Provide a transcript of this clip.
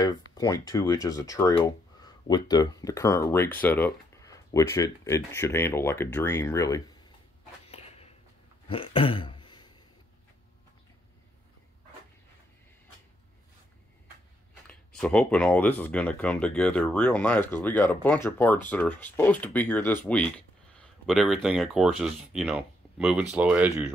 5.2 inches of trail with the current rake setup, which it should handle like a dream, really. So hoping all this is going to come together real nice, because we got a bunch of parts that are supposed to be here this week, but everything, of course, is, you know, moving slow as usual.